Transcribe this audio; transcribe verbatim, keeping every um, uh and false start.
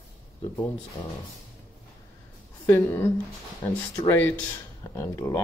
The bones are thin and straight and long.